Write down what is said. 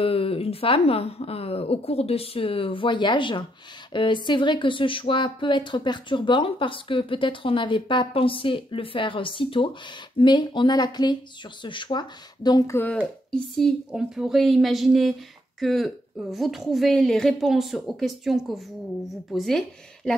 Une femme au cours de ce voyage. C'est vrai que ce choix peut être perturbant parce que peut-être on n'avait pas pensé le faire si tôt, mais on a la clé sur ce choix. Donc ici, on pourrait imaginer que vous trouvez les réponses aux questions que vous vous posez. La